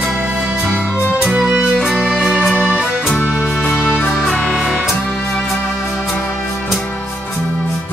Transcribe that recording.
(no speech)